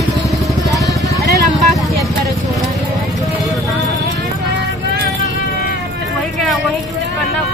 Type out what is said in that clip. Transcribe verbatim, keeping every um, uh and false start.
अरे लंबा सेव करे छोरा। वही क्या वही करना।